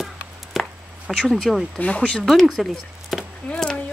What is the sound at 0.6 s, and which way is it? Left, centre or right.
Chopping, centre.